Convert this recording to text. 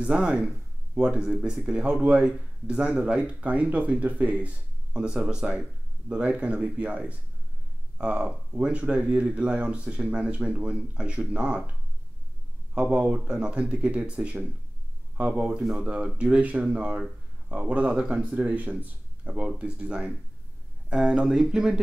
Design, what is it? Basically, how do I design the right kind of interface on the server side, the right kind of APIs? When should I really rely on session management, when I should not? How about an authenticated session? How about the duration, or what are the other considerations about this design? And on the implementation,